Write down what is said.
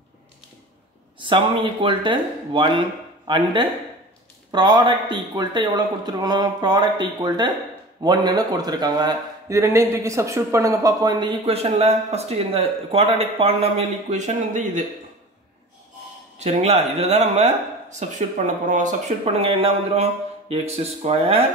Sum equal to 1 and product equal to எவ்வளோ கொடுத்துருக்கணும்? Product equal to 1ன்னு கொடுத்துருக்காங்க. இது ரெண்டையும் தூக்கி சப்ஸ்டியூட் பண்ணுங்க பார்ப்போம் இந்த ஈக்குவேஷனில். ஃபஸ்ட்டு இந்த quadratic polynomial equation வந்து இது, சரிங்களா? இதில் தான் நம்ம சப்ஸ்டியூட் பண்ண போகிறோம். சப்ஸ்டியூட் பண்ணுங்க, என்ன வந்துடும்? X square.